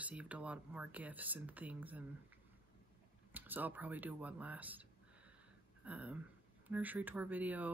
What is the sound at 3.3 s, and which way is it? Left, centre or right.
Speech, centre.